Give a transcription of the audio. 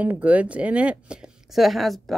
Goods in it. So it has